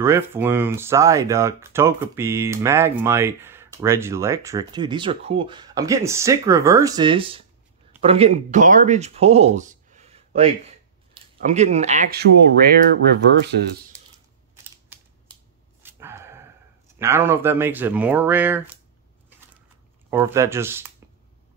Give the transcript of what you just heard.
Drifloon, Psyduck, Togepi, Magmite, Regilectric. Dude, these are cool. I'm getting sick reverses, but I'm getting garbage pulls. Like, I'm getting actual rare reverses. Now, I don't know if that makes it more rare or if that just